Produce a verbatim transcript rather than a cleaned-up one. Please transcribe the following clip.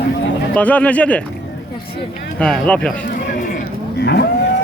Bazar necədir? Yaxşı. Hə, lap yaxşı.